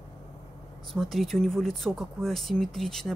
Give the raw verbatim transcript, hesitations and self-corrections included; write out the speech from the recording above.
Смотрите, у него лицо какое асимметричное.